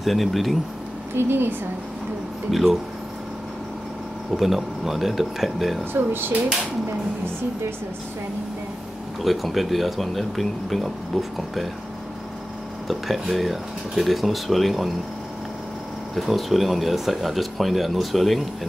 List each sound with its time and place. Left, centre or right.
0.0 s speech: centre
1.1 s speech: right
2.5 s speech: centre
4.3 s speech: centre
5.9 s speech: right
9.2 s speech: centre
12.8 s speech: centre
16.2 s speech: centre